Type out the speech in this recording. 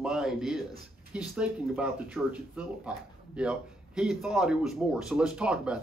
Mind is. He's thinking about the church at Philippi. You know, he thought it was more. So let's talk about